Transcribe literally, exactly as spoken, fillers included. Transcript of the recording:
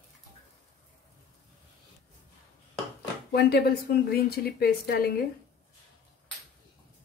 One tablespoon green chilli paste डालेंगे।